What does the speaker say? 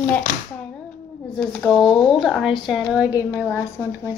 Next item is this gold eyeshadow. I gave my last one to my